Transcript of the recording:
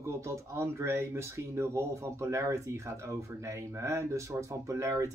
Op dat Andre misschien de rol van Polarity gaat overnemen. En de soort van Polarity.